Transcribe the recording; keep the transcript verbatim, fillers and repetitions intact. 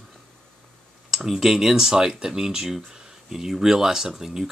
When you gain insight, that means you, you realize something, you